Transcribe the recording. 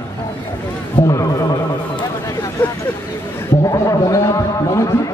Hello, बहुत बहुत धन्यवाद मनोज जी।